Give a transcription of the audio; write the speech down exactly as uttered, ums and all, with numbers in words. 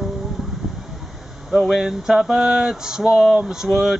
The winter bird swarms would.